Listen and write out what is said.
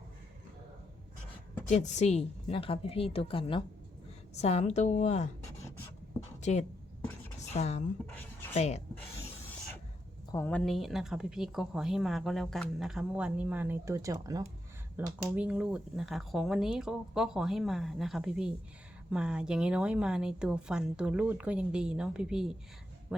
74นะคะพี่ๆตัวกันเนาะ3ตัว 7 3 8ของวันนี้นะคะพี่ๆก็ขอให้มาก็แล้วกันนะคะ เมื่อวานนี้มาในตัวเจาะเนาะเราก็วิ่งลูดนะคะ ของวันนี้ก็ขอให้มานะคะพี่ๆมาอย่างน้อยๆมาในตัวฟันตัวลูดก็ยังดีเนาะพี่ๆ